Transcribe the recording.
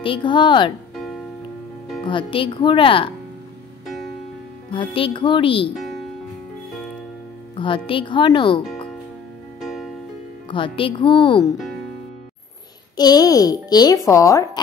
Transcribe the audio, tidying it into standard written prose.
ঘর, ঘতে ঘোড়া, ঘতে ঘড়ি, ঘতে ঘনক, ঘতে ঘুম। A for.